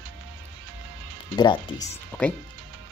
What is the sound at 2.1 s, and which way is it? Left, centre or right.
Speech, centre.